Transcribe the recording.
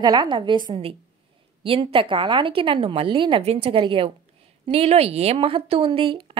గలా నవ్వేసింది. ఇంతకాలానికి నన్ను మళ్ళీ నవ్వించగలిగావు. నీలో ఏం మహత్తు ఉంది?